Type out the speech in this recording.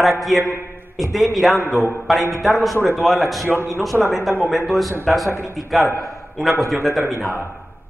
Para quien esté mirando, para invitarlo sobre todo a la acción y no solamente al momento de sentarse a criticar una cuestión determinada.